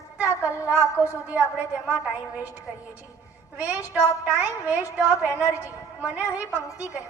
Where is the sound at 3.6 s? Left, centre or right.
Right.